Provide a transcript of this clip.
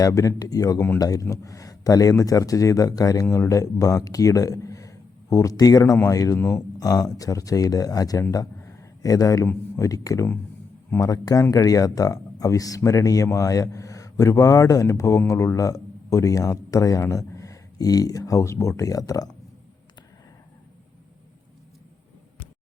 Cabinet യോഗമുണ്ടായിരുന്നു. തലേന്ന് ചർച്ച ചെയ്ത കാര്യങ്ങളുടെ ബാക്കിയുടെ പൂർത്തീകരണമായിരുന്നു ആ ചർച്ചയിലെ അജണ്ട. ഏതായാലും ഒരിക്കലും മറക്കാൻ കഴിയാത്ത അവിസ്മരണീയമായ ഒരുപാട് അനുഭവങ്ങളുള്ള ഒരു യാത്രയാണ് ഈ ഹൗസ് ബോട്ട് യാത്ര.